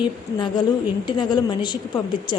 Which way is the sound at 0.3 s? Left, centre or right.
Centre.